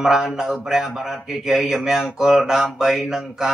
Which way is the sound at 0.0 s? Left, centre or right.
Centre.